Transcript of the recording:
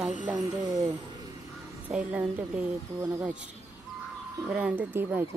சைடில் வந்து இப்படி பூ கணக்காக வச்சுட்டு அப்புறம் வந்து தீபம் வைக்கணும்.